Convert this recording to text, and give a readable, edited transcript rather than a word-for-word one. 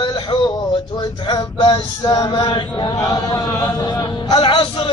الحوت وتحب السمك. العصر.